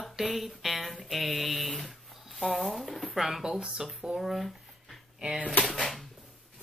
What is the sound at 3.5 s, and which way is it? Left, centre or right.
Speech, centre.